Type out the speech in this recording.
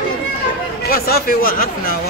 وصافي وعرفنا.